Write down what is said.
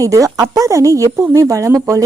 இது? அப்பா தானே எப்பவுமே வளம போல.